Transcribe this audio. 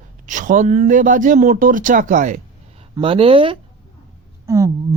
ছন্দে বাজে মোটর চাকায়, মানে।